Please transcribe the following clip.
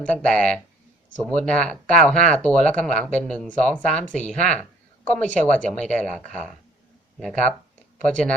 ตั้งแต่สมมุตินะฮะ95 ตัวแล้วข้างหลังเป็น 1 2 3 4 5 ก็ไม่ใช่ว่าจะไม่ได้ราคา นะครับ เพราะฉะนั้น